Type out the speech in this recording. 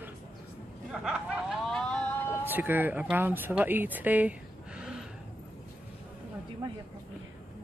To go around Savai'i today. I do my hair properly.